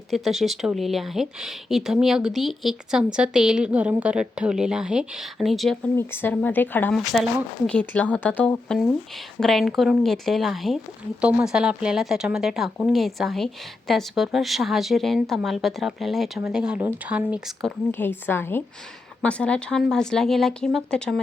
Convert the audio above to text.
ते तसेच ठेवलेले आहेत. इथं मी अगदी एक चमचा तेल गरम करत ठेवलेलं आहे आणि जे आपण मिक्सरमध्ये खडा मसाला घेतला होता तो आपण मी ग्राइंड करून घेतलेला आहे आणि तो मसाला आपल्याला त्याच्यामध्ये टाकून घ्यायचा आहे. त्याचबरोबर शहाजिरे आणि तमालपत्र आपल्याला ह्याच्यामध्ये घालून छान मिक्स करून घ्यायचं आहे. मसाला छान भाजला गेला की मग त्याच्यामध्ये.